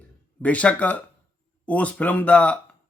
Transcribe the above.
بے شک اس فلم دا